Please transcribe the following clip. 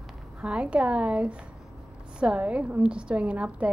Hi guys. So I'm just doing an update.